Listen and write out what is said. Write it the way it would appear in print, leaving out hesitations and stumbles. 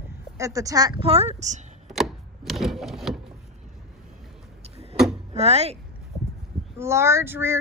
At the tack part. All right, large rear